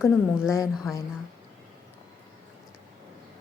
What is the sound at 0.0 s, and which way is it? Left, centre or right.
Speech, centre.